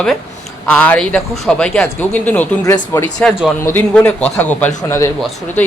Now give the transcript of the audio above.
আর এই দেখো সবাইকে আজকেও কিন্তু নতুন ড্রেস পরিয়েছে, আর জন্মদিন বলে কথা গোপাল সোনাদের, বছরে তো।